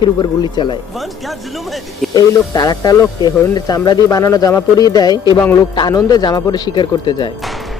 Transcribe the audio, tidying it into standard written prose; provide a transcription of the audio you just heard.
উপর গুলি চালায়। এই লোকটা আরেকটা লোককে হরিণের চামড়া দিয়ে বানানো জামা পরিয়ে দেয় এবং লোকটা আনন্দে জামা পরে শিকার করতে যায়।